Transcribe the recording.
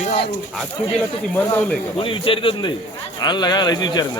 आज खूप कधी मरणावलंय का? कोणी विचारितच नाही, आणला काय विचार नाही.